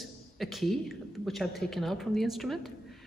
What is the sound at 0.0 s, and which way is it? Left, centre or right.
A woman's voice, centre.